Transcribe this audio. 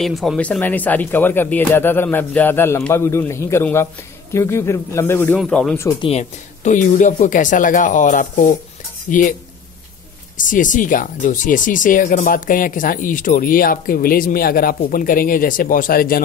Information मैंने सारी cover कर दी है। ज़्यादातर मैं ज़्यादा लंबा वीडियो नहीं करूँगा क्योंकि फिर लंबे वीडियो में प्रॉब्लम्स होती हैं। तो ये वीडियो आपको कैसा लगा और आपको ये CSC का जो CSC से अगर बात करें या किसान ई स्टोर, ये आपके विलेज में अगर आप ओपन करेंगे, जैसे बहुत सारे जन।